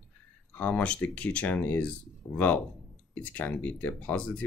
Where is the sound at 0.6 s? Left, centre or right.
Left.